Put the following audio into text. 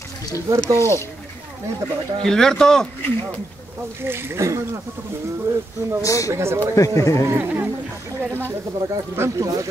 Gilberto, vente para acá. Gilberto. Véngase para acá. Vente para acá, Gilberto.